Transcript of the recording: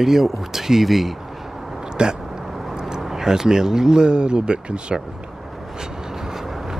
Radio or TV? That has me a little bit concerned.